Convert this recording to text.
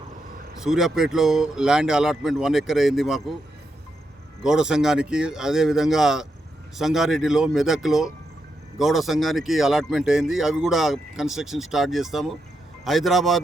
సూర్యాపేటలో land allotment 1 acre అయింది మాకు గౌడ సంఘానికి. అదేవిధంగా సంగారెడ్డిలో, మెదక్లో గౌడ సంఘానికి అలాట్మెంట్ అయింది. అవి కూడా కన్స్ట్రక్షన్ స్టార్ట్ చేస్తాము. హైదరాబాద్.